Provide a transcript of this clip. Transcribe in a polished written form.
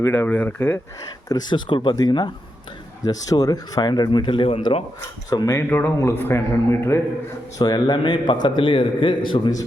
வீடு இருக்குது. கிறிஸ்து ஸ்கூல் பார்த்தீங்கன்னா ஜஸ்ட்டு ஒரு 500 மீட்டர்லேயே வந்துடும். ஸோ மெயின் ரோடும் உங்களுக்கு 500 மீட்ரு. ஸோ எல்லாமே பக்கத்துலேயே இருக்குது. So miss.